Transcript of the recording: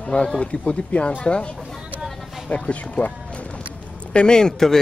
Un altro tipo di pianta, eccoci qua. E mentre